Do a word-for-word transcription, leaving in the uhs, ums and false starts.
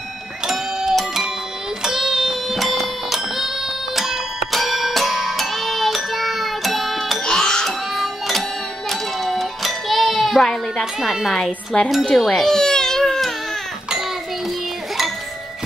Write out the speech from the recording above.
A B C D E F G H I J K L M N O P Q. Riley, that's not nice. Let him do it. W X.